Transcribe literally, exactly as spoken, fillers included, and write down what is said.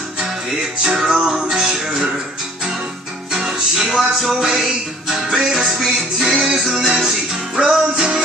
Picture on her shirt. She wipes away bittersweet tears, and then she runs.